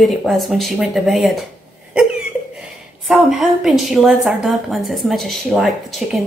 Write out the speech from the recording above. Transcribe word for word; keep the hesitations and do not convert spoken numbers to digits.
It was when she went to bed. So I'm hoping she loves our dumplings as much as she liked the chicken.